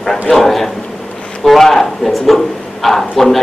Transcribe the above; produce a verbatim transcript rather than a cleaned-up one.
นึกออกไหมฮะ เพราะว่าอย่างสมมติอ่าคน